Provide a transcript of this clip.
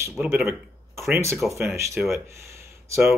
A little bit of a creamsicle finish to it. So